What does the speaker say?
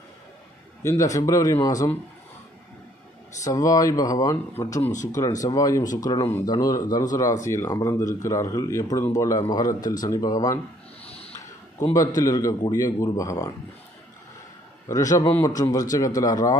இந்த பிப்ரவரி மாதம் செவ்வாய் பகவான் மற்றும் சுக்கிரன், செவ்வாயும் சுக்கிரனும் தனுசு ராசியில் அமர்ந்திருக்கிறார்கள். எப்பொழுதும் போல மகரத்தில் சனி பகவான், கும்பத்தில் இருக்கக்கூடிய குரு பகவான், ரிஷபம் மற்றும் விருச்சகத்தில்.